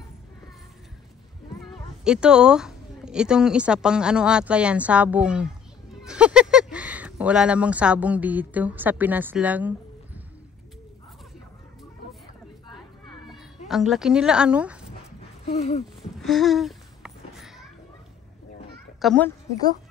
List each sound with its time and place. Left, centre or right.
1.6 s speech: centre
13.3 s speech: centre
15.4 s speech: left
16.0 s a sound: centre
18.9 s a child's voice: centre